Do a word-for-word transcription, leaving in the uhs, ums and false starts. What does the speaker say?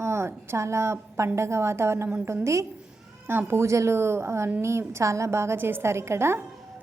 చాలా పండగ వాతావరణం ఉంటుంది. పూజలు అన్నీ చాలా బాగా చేస్తారు ఇక్కడ.